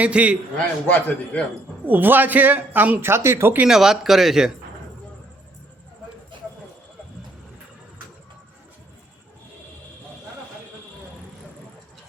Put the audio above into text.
અહીંથી ઊભા છે, આમ છાતી ઠોકીને વાત કરે છે.